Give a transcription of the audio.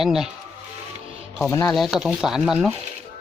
งไง พอมันหน้าแล้งก็สงสารมันเนาะ